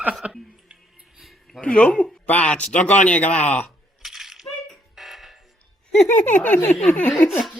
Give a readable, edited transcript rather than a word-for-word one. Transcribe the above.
Plum? Patrz, dogonię go! Języczki.